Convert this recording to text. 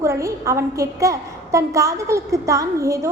குரலில் அவன் கேட்க தன் காதுகளுக்கு தான் ஏதோ.